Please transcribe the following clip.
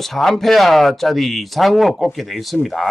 4A짜리 이상으로 꽂게 되어 있습니다.